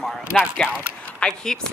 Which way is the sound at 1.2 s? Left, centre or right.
Centre.